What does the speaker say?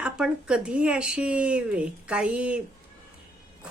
आपण कधी अशी काही.